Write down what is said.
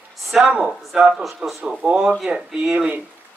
Samo zato što su ovdje bili.